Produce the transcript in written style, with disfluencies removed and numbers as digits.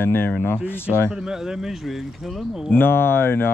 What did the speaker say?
Near enough. Do you just put them out of their misery and kill them, or what? No, no.